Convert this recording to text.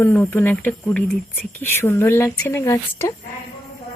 নতুন একটা কুড়ি দিচ্ছে, কি সুন্দর লাগছে না গাছটা।